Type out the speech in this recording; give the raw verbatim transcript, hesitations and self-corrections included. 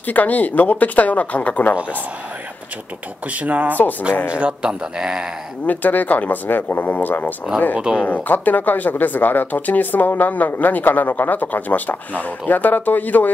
揮下に登ってきたような感覚なのです。やっぱちょっと特殊な感じだったんだね。めっちゃ霊感ありますね、この桃左衛門さんね。なるほど。うん、勝手な解釈ですが、あれは土地に住まう何何かなのかなと感じました。なるほど。やたらと井戸へ